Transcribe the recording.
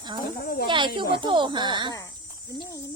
ยายคือบ่โทรหา แม่